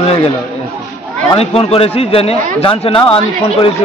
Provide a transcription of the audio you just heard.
হয়ে গেল। আমি ফোন করেছি, জানছে না, আমি ফোন করেছি।